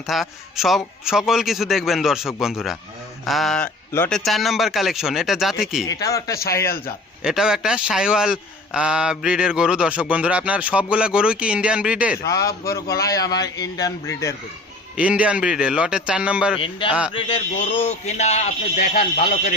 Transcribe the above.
মাথা সব সকল কিছু দেখবেন দর্শক বন্ধুরা। লটের 4 নাম্বার কালেকশন, এটা জাতে কি? এটাও একটা শাহিওয়াল জাত। এটাও একটা শাহিওয়াল ব্রিডের গরু দর্শক বন্ধুরা। আপনার সবগুলা গরু কি ইন্ডিয়ান ব্রিডের? সব গরু গলায় আমার ইন্ডিয়ান ব্রিডের গরু। ইন্ডিয়ান ব্রিডের লটের 4 নাম্বার। ইন্ডিয়ান ব্রিডের গরু কিনা আপনি দেখান ভালো করে।